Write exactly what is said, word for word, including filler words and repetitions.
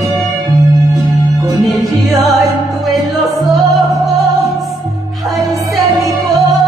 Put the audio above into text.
Con el llanto en los ojos, alcé mi